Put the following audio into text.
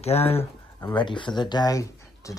Go. I'm ready for the day.